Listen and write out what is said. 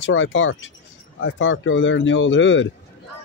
That's where I parked. I parked over there in the old hood.